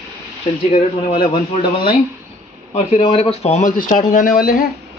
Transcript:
Chelsea का rate होने वाला है 1499। और फिर हमारे पास फॉर्मल्स स्टार्ट हो जाने वाले हैं।